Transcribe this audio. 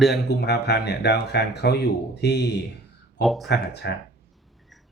เดือนกุมภาพันธ์เนี่ยดาวอังคารเขาอยู่ที่ภพสหัชชะ